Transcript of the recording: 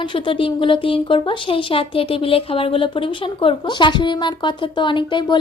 সুতো ডিমগুলো ক্লিন করব, সেই সাথে টেবিলে খাবারগুলো পরিবেশন করব। শাশুড়ি মার কথা তো অনেকটাই।